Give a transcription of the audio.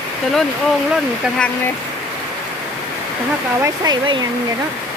จะล้นโอ่งล้นกระทังเลย แต่เขาก็เอาไว้ใส่ไว้หยังเนี่ยเนาะ.